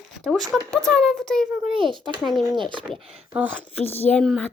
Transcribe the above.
To łóżko, po co ono tutaj w ogóle jest? Tak na nim nie śpię. Och, wiem,